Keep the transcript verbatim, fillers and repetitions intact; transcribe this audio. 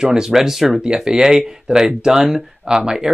Drone is registered with the F A A, that I had done uh, my air